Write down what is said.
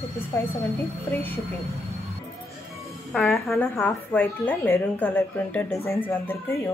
₹570, free shipping. அழகான half ஒயிட்டில் maroon colour printed designs வந்திருக்கு.